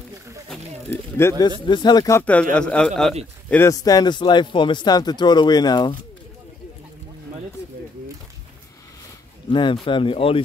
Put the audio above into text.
This helicopter, it has stand its life form. It's time to throw it away now. Man, family, all these.